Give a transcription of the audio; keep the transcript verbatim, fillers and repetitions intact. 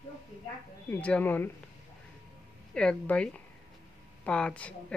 যেমন এক বাই পাঁচ।